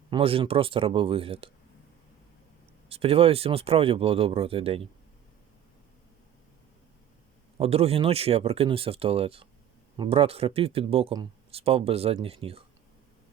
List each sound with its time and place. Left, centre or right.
0.1 s speech: right
2.9 s speech: right
7.6 s speech: right